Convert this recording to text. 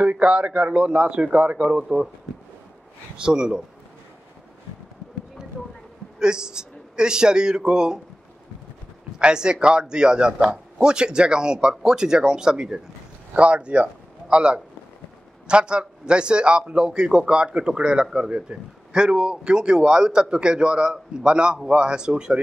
स्वीकार कर लो, ना स्वीकार करो तो सुन लो। इस शरीर को ऐसे काट दिया जाता है कुछ जगहों पर, कुछ जगहों, सभी जगह काट दिया अलग थर थर, जैसे आप लौकी को काट के टुकड़े अलग कर देते हैं। फिर वो क्योंकि वायु तत्व के द्वारा बना हुआ है सूक्ष्म शरीर।